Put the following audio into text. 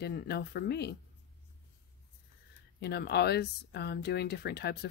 Didn't know from me. You know, I'm always doing different types of